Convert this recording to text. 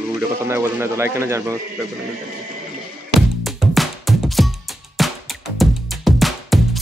Video पसंद आए तो लाइक करना, चैनल पर सब्सक्राइब करना। मिलते हैं।